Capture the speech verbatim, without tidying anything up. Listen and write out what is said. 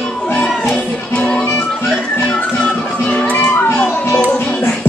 All night.